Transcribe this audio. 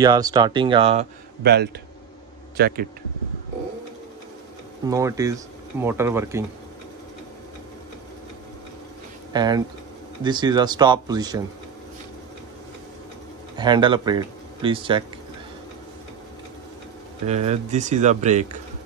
We are starting a belt. Check it. No, it is motor working. And this is a stop position. Handle operate. Please check. This is a brake.